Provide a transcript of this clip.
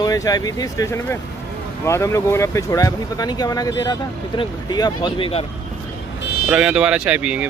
लोगों ने चाय पी थी स्टेशन पे, वहाँ तो हम लोग गोलगप्पे छोड़ा है भाई, पता नहीं क्या बना के दे रहा था, इतने घटिया, बहुत बेकार। और अब यहाँ दोबारा चाय पियेंगे।